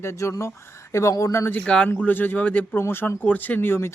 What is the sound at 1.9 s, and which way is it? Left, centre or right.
Speech, left.